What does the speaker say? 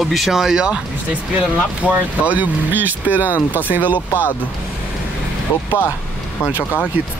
O bichão aí, ó. O bicho tá esperando na porta. Olha o bicho esperando, tá sem envelopado. Opa! Mano, deixa o carro aqui.